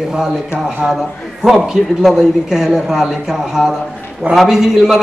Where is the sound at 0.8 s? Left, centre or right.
Right.